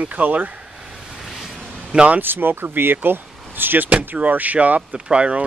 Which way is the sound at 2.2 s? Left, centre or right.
Right.